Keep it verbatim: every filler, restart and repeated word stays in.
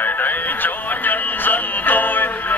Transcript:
Đây cho nhân dân tôi.